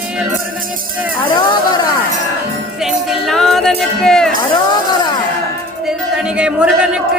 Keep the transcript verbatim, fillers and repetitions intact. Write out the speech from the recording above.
முருகனுக்கு அரோகரா. செந்தில்நாதனுக்கு அரோகரா. திருத்தணிகை முருகனுக்கு.